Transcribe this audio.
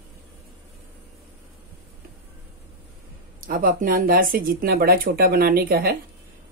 आप अपना अंदाज से जितना बड़ा छोटा बनाने का है।